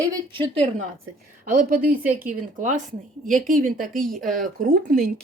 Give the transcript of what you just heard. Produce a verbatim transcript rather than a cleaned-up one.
дев'ять чотирнадцять. Але подивіться, який він класний, який він такий е, крупненький.